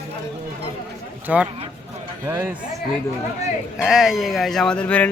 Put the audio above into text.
চট। এই যে গাইস, আমাদের।